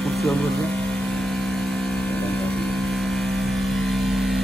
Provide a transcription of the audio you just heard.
Phun sương luôn nhé.